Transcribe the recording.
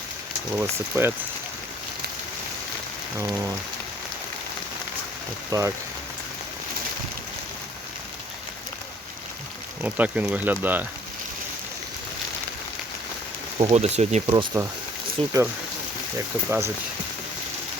Велосипед. О, отак. Отак він виглядає. Погода сьогодні просто супер, як то кажуть.